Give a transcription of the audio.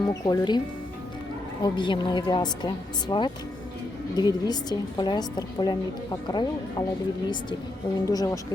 Кольорі об'ємної в'язки светр 2200, поліестер, поліамід, акрил, але 2200, бо він дуже важкий.